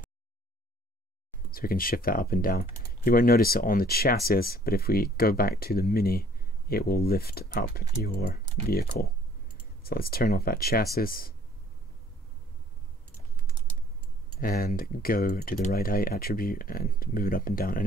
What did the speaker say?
So we can shift that up and down. You won't notice it on the chassis, but if we go back to the Mini, it will lift up your vehicle. So let's turn off that chassis and go to the ride height attribute and move it up and down. And